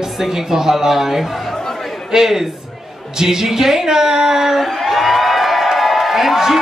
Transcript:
Singing for her life is Gigi Gaynor. And